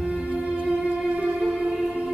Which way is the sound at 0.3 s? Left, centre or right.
Right.